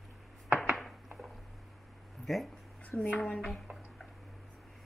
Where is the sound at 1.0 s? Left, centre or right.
Centre.